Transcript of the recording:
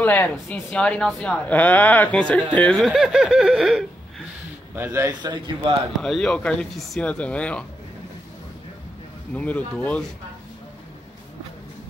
Lero, sim senhora e não senhora. Ah, com certeza. Mas é isso aí que vale. Aí, ó, carnificina também, ó. Número 12.